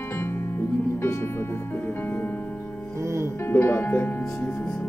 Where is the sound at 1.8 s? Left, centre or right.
Left.